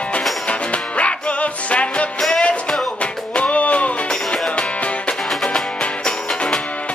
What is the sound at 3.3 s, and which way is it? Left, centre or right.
Music, left.